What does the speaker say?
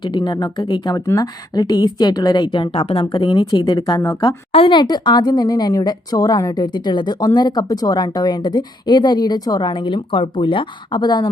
ഡിന്നറിനൊക്കെ കഴിക്കാൻ പറ്റുന്ന നല്ല ടേസ്റ്റി ആയിട്ടുള്ള ഒരു ഐറ്റം കേട്ടോ. അപ്പോൾ നമുക്കതിങ്ങനെ ചെയ്തെടുക്കാൻ നോക്കാം. അതിനായിട്ട് ആദ്യം തന്നെ ഞാനിവിടെ ചോറാണ് കേട്ടോ എടുത്തിട്ടുള്ളത്. 1.5 കപ്പ് ചോറാണ് കേട്ടോ വേണ്ടത്. ഏതരിയുടെ ചോറാണെങ്കിലും കുഴപ്പമില്ല. അപ്പോൾ അതാ.